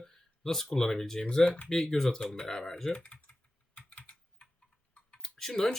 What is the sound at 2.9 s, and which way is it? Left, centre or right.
Typing, left.